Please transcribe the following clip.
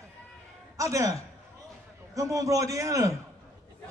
Adde, jag mår en bra idé här nu.